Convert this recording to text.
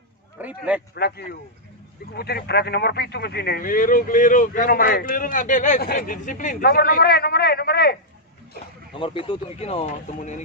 Black. Black yo. Iku putih black nomor 7 mestine. Keliru, keliru. Nomor keliru ngambil, disiplin. Nomor. Nomor 7 tuh iki no, temune ini.